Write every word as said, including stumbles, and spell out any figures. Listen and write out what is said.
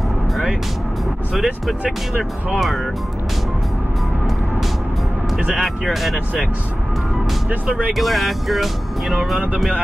Right? So this particular car is an Acura N S X. Just a regular Acura, you know, run-of-the-mill.